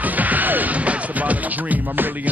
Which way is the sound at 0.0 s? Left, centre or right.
Right.